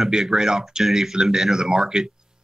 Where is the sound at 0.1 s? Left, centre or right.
Centre.